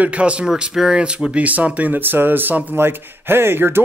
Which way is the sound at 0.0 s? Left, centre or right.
Right.